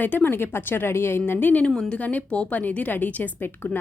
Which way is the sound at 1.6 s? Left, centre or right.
Centre.